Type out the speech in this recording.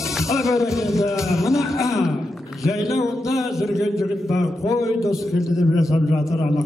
Ай, бәрекелді. Мына жайлауында жүрген жігіт бар, қой, дос келді деп жасап жатыр ана.